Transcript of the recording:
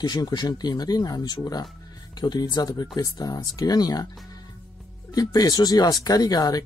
25 cm, nella misura che ho utilizzato per questa scrivania, il peso si va a scaricare.